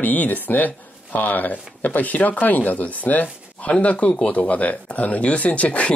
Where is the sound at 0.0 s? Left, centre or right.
Left.